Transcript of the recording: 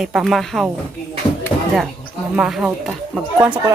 Ay pamahaw. Ja, mamahaw ta. Magkuan sa ko.